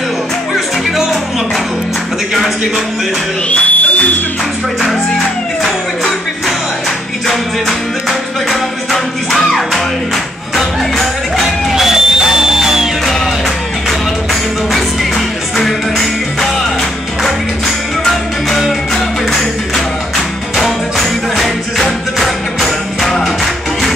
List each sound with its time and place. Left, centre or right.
3.4 s music: left
7.2 s music: centre
11.7 s music: centre
15.5 s music: centre
18.6 s music: centre
20.5 s music: centre